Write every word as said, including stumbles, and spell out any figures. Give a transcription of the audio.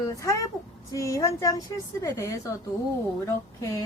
사회복지 현장 실습에 대해서도 이렇게.